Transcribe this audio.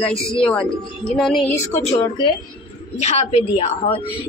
Guys ये वाली इन्होंने इसको छोड़ के यहाँ पे दिया और।